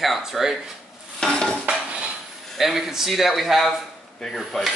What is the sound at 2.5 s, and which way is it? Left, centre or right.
Speech, centre.